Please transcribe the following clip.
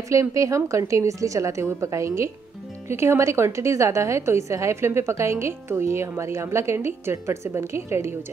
Flame पे हम continuously चलाते हुए पकाएंगे, क्योंकि हमारी क्वांटिटी ज़्यादा है तो इसे हाई फ्लेम पे पकाएंगे तो ये हमारी आंवला कैंडी झटपट से बनके रेडी हो जाएगी।